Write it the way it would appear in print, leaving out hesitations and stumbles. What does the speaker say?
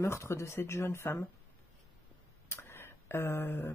Meurtre de cette jeune femme.